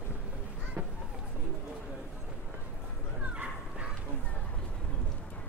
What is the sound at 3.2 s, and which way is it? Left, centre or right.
Dog, right.